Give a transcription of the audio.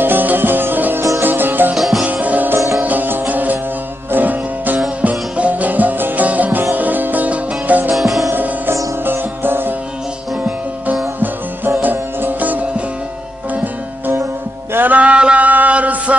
Ben ağlarsam.